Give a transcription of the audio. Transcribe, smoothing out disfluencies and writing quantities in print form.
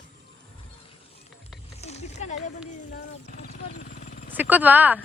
ಸಿಕ್ಕುದ್ವಾ?